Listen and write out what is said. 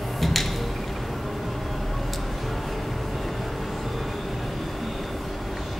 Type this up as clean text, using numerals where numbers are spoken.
(no speech)